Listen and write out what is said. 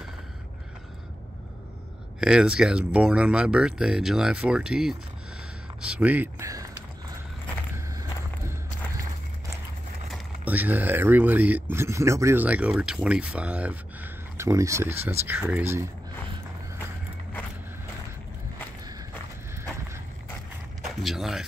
Hey, this guy's born on my birthday, July 14th. Sweet. Look at that. Everybody, nobody was like over 25, 26. That's crazy. July